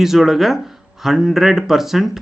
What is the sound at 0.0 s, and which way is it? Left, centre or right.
Speech, centre.